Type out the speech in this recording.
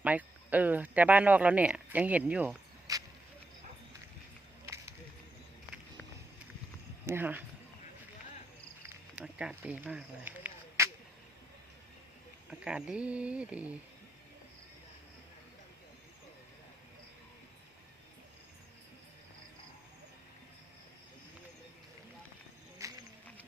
ไม่เออ แต่บ้านนอกเราเนี่ย ยังเห็นอยู่ นี่ค่ะ อากาศดีมากเลย อากาศดีดี